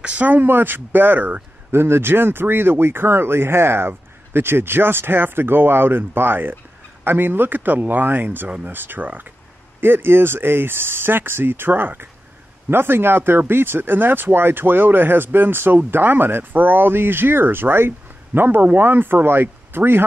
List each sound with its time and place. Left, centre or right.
0.0 s speech: right
1.7 s speech: right
9.8 s speech: right